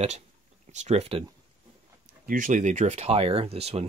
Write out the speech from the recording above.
It's drifted. Usually they drift higher. This one